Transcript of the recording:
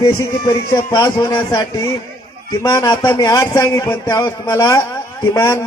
ची परीक्षा पास होण्यासाठी किमान, आता मी 8 सांगितलं, पण त्यावेळेस तुम्हाला किमान.